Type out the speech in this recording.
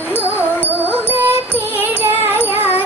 പിഴയ.